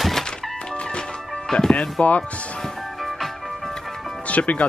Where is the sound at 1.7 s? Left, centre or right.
Left.